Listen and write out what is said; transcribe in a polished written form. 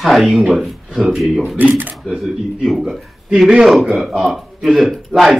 蔡英文特别有利啊，这是第五个。第六个啊，就是赖。